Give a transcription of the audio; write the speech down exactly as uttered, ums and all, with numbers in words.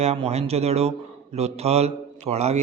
Mohenjo-daro, Lothal, Dholavira.